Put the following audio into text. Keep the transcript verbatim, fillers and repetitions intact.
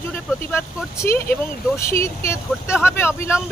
জুড়ে প্রতিবাদ করছি এবং দোষীকে ধরতে হবে অবিলম্বে।